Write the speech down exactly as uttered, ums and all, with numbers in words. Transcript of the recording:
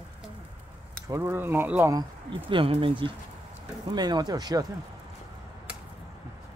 Chỗ luôn nó lo nó ít tiền mình gì nó mấy nó theo xia thế.